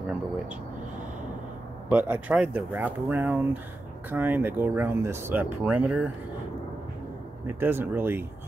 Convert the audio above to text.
Remember which. But I tried the wraparound kind that go around this perimeter. It doesn't really